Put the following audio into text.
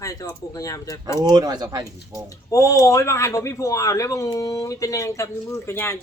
ไผจะว่าปลูกกระยามจะ โอ้หน่อยสองไพ่กี่โมง โอ้ยบางหันบ่มีผู้เอาแล้วบางมีแต่แนงทับมือกระยา